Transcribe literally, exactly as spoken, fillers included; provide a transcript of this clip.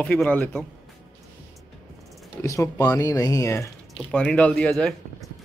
Coffee बना लेता हूँ। तो इसमें पानी नहीं है तो पानी डाल दिया जाए।